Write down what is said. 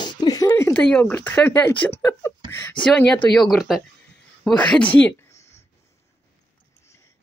Это йогурт хомячит. Все, нету йогурта. Выходи.